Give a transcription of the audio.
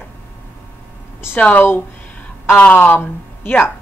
So, yeah.